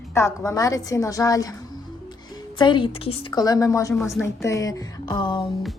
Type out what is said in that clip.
Так, в Америці, на жаль, це рідкість, коли ми можемо знайти.